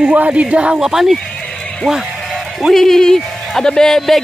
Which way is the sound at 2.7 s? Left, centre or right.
Centre.